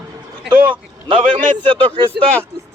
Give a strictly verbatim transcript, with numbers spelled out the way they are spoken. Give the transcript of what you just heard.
Хто навернеться до Христа,